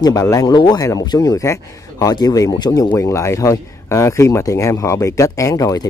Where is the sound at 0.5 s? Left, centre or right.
Left.